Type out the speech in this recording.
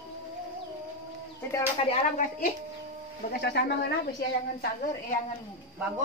Kita ka di alam guys. Ih, bagas sama heula bisi hayangan sager, hayangan bago.